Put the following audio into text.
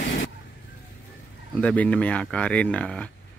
හොඳයි, මෙන්න මේ ආකාරයෙන්.